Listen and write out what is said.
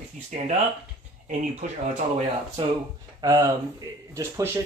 If you stand up and you push, oh, it's all the way up. So just push it.